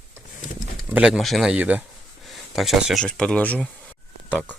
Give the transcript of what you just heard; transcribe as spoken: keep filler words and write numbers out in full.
Блять, машина їде. Так, зараз я щось подложу. Так.